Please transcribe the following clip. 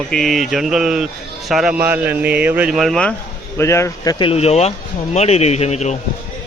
બાકી જનરલ સારા માલ અને એવરેજ માલમાં બજાર ટકેલું જોવા મળી રહ્યું છે મિત્રો.